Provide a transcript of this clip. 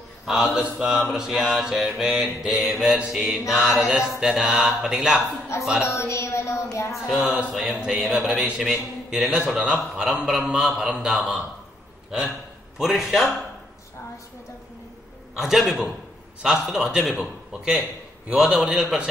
ஆதுஸ்வாம் Russia survey தேவர்ஷி நாரதஸ்ததா. பாத்தீங்களா? ஸ்வயம் சைவ பிரவேசமே. இதுல என்ன சொல்றான்னா பரம்பிரம்மா பரம்தாமா புருஷம் அஜமிபும் சாஸ்வதம் அஜமிபும். Okay, you are the original person.